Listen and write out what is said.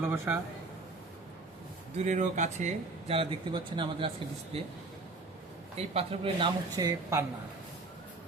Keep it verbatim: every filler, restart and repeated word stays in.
ভালোবাসা দূরেরও কাছে যারা দেখতে পাচ্ছেন আমাদের আজকে ডিসপ্লে, এই পাথরগুলির নাম হচ্ছে পান্না।